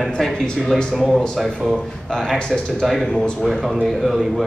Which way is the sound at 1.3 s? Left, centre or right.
Centre.